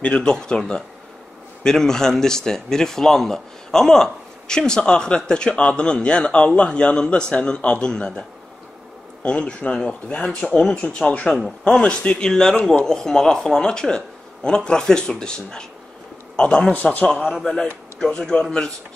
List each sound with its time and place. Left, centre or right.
0.0 s speech: centre
17.4 s speech: centre